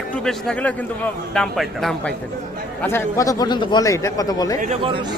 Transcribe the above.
একটু বেশি থাকলে কিন্তু দাম পাইতাম। দাম পাইতেন। আচ্ছা, কত পর্যন্ত বলে এটা? কত বলে? এটা গরু।